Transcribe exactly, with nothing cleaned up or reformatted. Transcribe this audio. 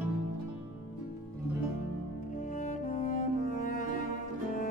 (no speech)